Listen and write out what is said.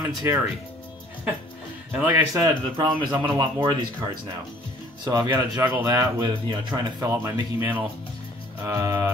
Commentary. And like I said, the problem is I'm going to want more of these cards now. So I've got to juggle that with, you know, trying to fill out my Mickey Mantle.